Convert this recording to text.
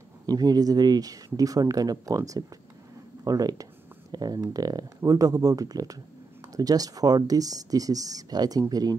Infinity is a very different kind of concept. All right, and we'll talk about it later. So just for this, this is, I think, very